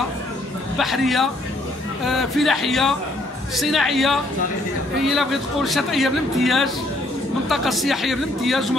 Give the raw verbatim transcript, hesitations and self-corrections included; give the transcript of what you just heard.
بحرية، فلاحية، صناعية، الا بغيت تقول شاطئيه بالامتياز، منطقة سياحية بالامتياز.